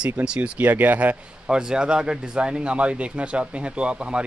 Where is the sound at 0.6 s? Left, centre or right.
Right.